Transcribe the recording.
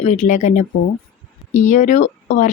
വീട്ടിലേക്ക് തന്നെ പോവും. ഈ ഒരു.